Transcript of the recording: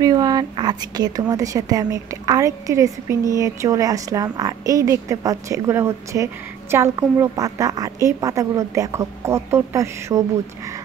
Everyone, আজকে তোমাদের সাথে আমি আরেকটি রেসিপি নিয়ে চলে আসলাম। আর এই দেখতে পাচ্ছ এগুলো হচ্ছে চাল কুমড়ো পাতা। আর এই পাতাগুলো দেখো কতটা সবুজ।